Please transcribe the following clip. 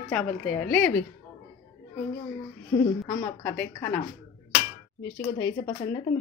चावल तैयार ले अभी। हम अब खाते हैं खाना। मिष्टी को दही से पसंद है तो।